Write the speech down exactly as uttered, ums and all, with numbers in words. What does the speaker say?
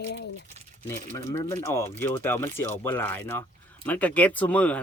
ใหญ่นะ นี่มันมันมันออกอยู่แต่ว่ามันสิออกบ่หลายเนาะมันก็เก็บซุมื้อ.